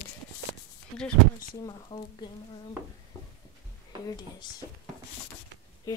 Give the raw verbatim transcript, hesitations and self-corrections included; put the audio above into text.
If you just want to see my whole game room, here it is. Here's